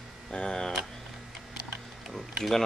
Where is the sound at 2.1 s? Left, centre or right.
Centre.